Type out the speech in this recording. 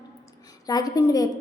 రాగిపిండి.